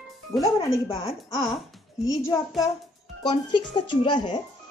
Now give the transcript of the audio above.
गोला बनाने के बाद आप ये जो आपका कॉर्नफ्लेक्स का चूरा है।